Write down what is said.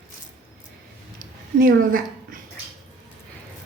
இனி இவ்வளோதான்.